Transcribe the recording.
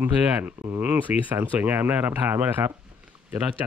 เพื่อนๆสีสันสวยงามน่ารับทานมากนะครับเดี๋ยวเราจัด